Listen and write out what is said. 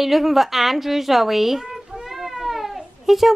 Are you looking for Andrew, Zoe? He's a